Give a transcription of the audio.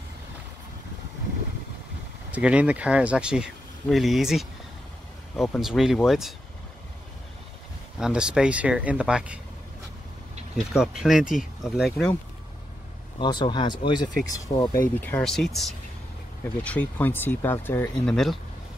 To get in the car is actually really easy. Opens really wide. And the space here in the back, you've got plenty of leg room. Also has Isofix for baby car seats. You have your 3-point seat belt there in the middle.